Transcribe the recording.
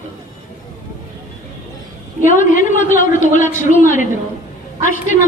ಯಾವಾಗ ಹೆಣ್ಣು ಮಕ್ಕಳು ಅವರು ತಗೊಳಕ್ ಶುರು ಮಾಡಿದ್ರು, ಅಷ್ಟು.